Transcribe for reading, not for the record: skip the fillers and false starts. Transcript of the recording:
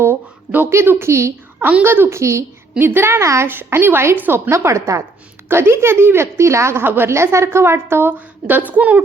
डोकेदुखी, अंगदुखी, निद्रानाश आणि वाईट स्वप्न पडतात. कधी कधी व्यक्तीला घाबरल्यासारखं वाटतं, दचकून.